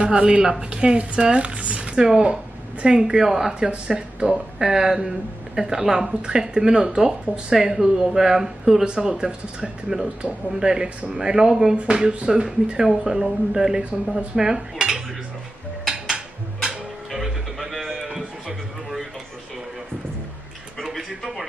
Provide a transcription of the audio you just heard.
Det här lilla paketet. Så tänker jag att jag sätter ett alarm på 30 minuter för att se hur det ser ut efter 30 minuter. Om det liksom är lagom för att ljusa upp mitt hår eller om det liksom behövs mer. Jag vet inte, men som sagt, jag tror det var utanför så ja. Men om vi tittar på den.